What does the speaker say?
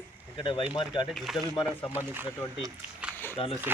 ఎందుకంటే వైమానిక అంటే యుద్ధ విమానానికి సంబంధించినటువంటి దానిలో.